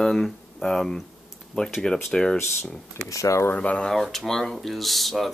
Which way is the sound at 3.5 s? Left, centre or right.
Left.